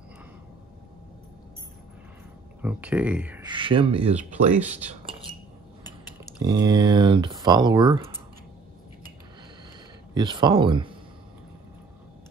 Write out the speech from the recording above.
Okay, shim is placed and follower is following.